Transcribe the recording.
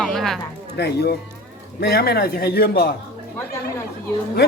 องนะคะ ได้อยู่ แม่ยังแม่หน่อยสิให้ยืมบ่ ว่าจะไม่หน่อยสิยืม เงิน